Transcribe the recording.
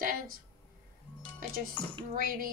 I just really